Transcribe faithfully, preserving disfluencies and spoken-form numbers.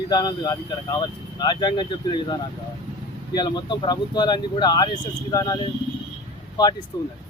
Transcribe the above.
విధానాలు కాదు ఇక్కడ కావాల్సింది, రాజ్యాంగం చెప్పిన విధానాలు కావాలి. ఇవాళ మొత్తం ప్రభుత్వాలన్నీ కూడా ఆర్ఎస్ఎస్ విధానాలే పాటిస్తూ ఉన్నాయి.